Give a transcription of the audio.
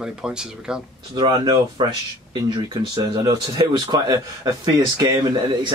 Many points as we can. So there are no fresh injury concerns. I know today was quite a fierce game and it's